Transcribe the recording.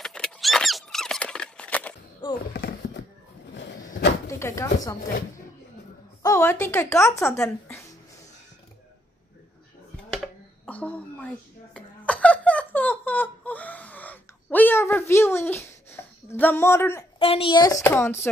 Oh, I think I got something. Oh, I think I got something. Oh my god. We are reviewing the modern NES console.